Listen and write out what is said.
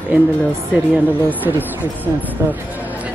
In the little city and the little city streets and stuff.